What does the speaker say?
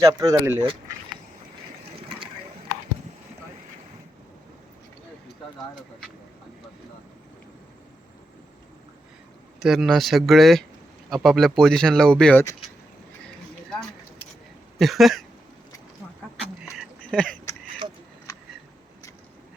Chapter झालेले आहेत. तर ना सगळे आपापल्या पोझिशनला उभे आहेत.